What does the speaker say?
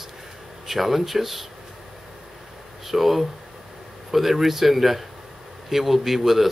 challenges. So for that reason, he will be with us.